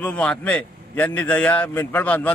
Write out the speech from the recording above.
महात्मे यांनी या मेंढपाळ बांधवांना.